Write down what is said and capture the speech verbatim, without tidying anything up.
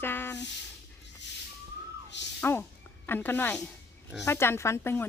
จารย์ เอ้า อันก็หน่อย พระอาจารย์ฝันไปงวด